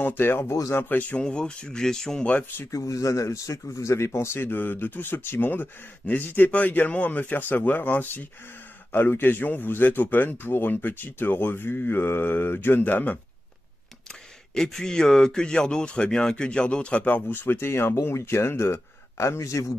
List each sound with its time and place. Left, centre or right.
0.2 s speech: left
0.7 s speech: left
1.1 s speech: centre
2.7 s speech: left
8.9 s speech: left
14.5 s speech: centre; by 17.2 s left
17.3 s speech: left